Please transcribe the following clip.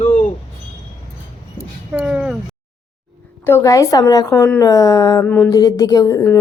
তো গাইস, আমরা এখন মন্দিরের দিকে।